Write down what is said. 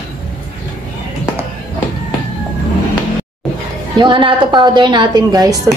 Yung annatto powder natin guys,